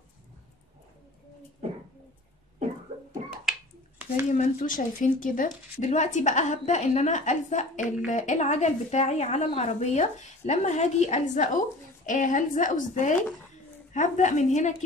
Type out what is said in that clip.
زي ما انتوا شايفين كده. دلوقتي بقى هبدأ ان أنا الزق العجل بتاعي على العربية. لما هاجي الزقه هلزقه إزاي؟ هبدأ من هنا.